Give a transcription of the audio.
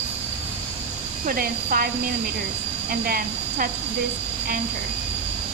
Put in 5 millimeters and then touch this enter.